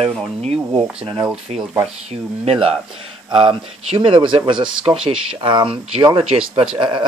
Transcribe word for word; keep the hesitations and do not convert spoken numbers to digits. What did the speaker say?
Or New Walks in an Old Field by Hugh Miller. Um, Hugh Miller was a, was a Scottish um, geologist, but a,